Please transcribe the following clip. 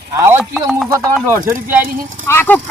આવો ચિયો મૂર્ખો, તમને 150 રૂપિયા આલી છે. આખો.